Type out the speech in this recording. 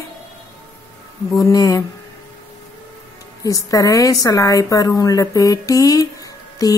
बुने। इस तरह सिलाई पर ऊन लपेटी।